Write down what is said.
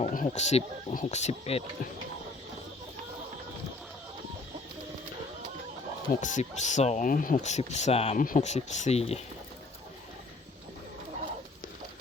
60 61 62 63 64.